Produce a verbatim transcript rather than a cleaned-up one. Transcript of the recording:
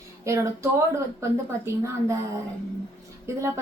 என்னோட தோடு வந்து பார்த்தீங்கன்னா அந்த இதில்.